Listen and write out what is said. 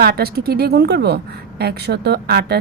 28কে কী দিয়ে গুণ করব? 128।